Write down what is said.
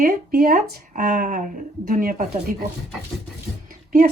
পেঁয়াজ আর ধনিয়া পাতা দিব। পেঁয়াজ।